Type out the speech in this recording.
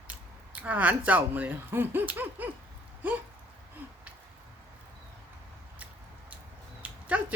อาหารเช้ามื้อนี้ จัง